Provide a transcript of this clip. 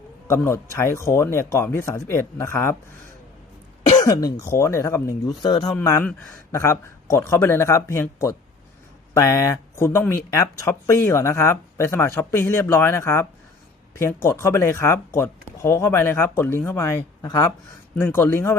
กำหนดใช้โค้ดเนี่ยก่อนที่ 31 นะครับ 1 โค้ดเนี่ยเท่ากับ1 user เท่านั้นนะครับ กดเข้าไปเลยนะครับ เพียงกด แต่คุณต้องมีแอป Shopee ก่อนนะครับ ไปสมัคร Shopee ให้เรียบร้อยนะครับ เพียงกดเข้าไปเลยครับ กดโค้ดเข้าไปเลยครับ กดลิงก์เข้าไปนะครับหนึ่งกดลิงก์เข้าไป